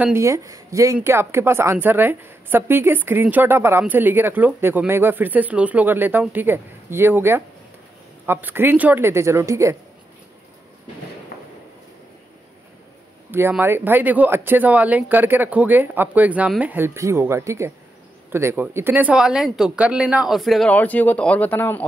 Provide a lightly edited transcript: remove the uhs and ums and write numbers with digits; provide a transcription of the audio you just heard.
दिए, ये इनके आपके पास आंसर रहे, सभी के स्क्रीनशॉट आप आराम से लेके रख लो। देखो मैं एक बार फिर से स्लो स्लो कर लेता हूँ, ठीक है, ये हो गया, आप स्क्रीनशॉट लेते चलो, ठीक है। ये हमारे भाई देखो अच्छे सवाल हैं, करके रखोगे आपको एग्जाम में हेल्प ही होगा, ठीक है। तो देखो इतने सवाल हैं तो कर लेना, और फिर अगर और चाहिए होगा तो और बताना, हम।